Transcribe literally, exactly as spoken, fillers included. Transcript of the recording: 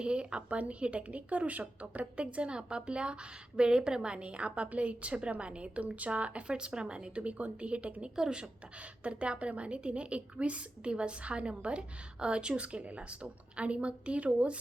हे आपण ही टेक्निक करू शकतो. प्रत्येकजण आपापल्या वेळेप्रमाणे, आपापल्या इच्छेप्रमाणे, तुमच्या एफर्ट्सप्रमाणे तुम्ही कोणतीही टेक्निक करू शकता. तर त्याप्रमाणे तिने एकवीस दिवस हा नंबर चूज केलेला असतो आणि मग ती रोज.